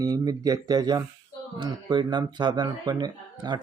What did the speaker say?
नियमित द्या. त्याचा परिणाम साधारणपणे.